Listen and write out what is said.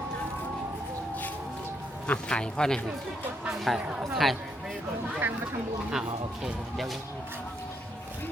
อ่ะถ่ายพ่อหน่อย ถ่ายถ่าย ตังมาทำบุญ อ่าโอเค เดี๋ยว